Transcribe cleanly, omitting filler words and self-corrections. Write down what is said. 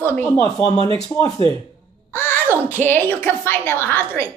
For me. I might find my next wife there. I don't care. You can find 100.